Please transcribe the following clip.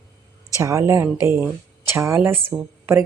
చాలా అంటే చాలా సూపర్.